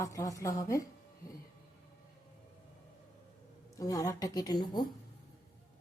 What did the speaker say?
পাতলা পাতলা হবে। আমি আর একটা কেটে নেব।